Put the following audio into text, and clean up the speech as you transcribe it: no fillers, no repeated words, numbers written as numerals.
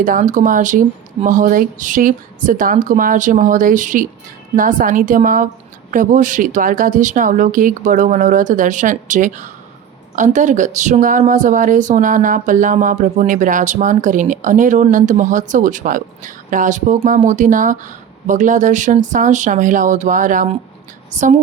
વેદાંત કુમારજી મહોદય, શ્રી સિદ્ધાંત કુમારજી મહોદય શ્રીના સાનિધ્યમાં પ્રભુ શ્રી દ્વારકાધીશના અલૌકિક બડો મનોરથ દર્શન, જે અંતર્ગત શૃંગારમાં સવારે સોનાના પલ્લામાં પ્રભુને બિરાજમાન કરીને અનેરો નંદ મહોત્સવ ઉજવાયો. રાજભોગમાં મોતીના બગલા દર્શન, સાંજના મહિલાઓ દ્વારા સમૂહ.